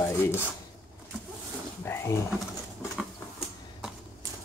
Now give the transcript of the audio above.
Đây.